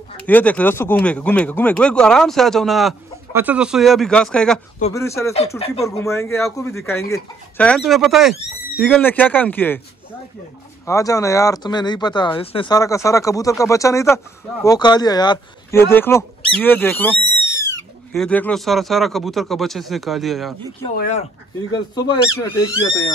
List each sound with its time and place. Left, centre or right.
0.2 s speech: centre
10.9 s speech: centre
20.9 s speech: left
21.7 s speech: centre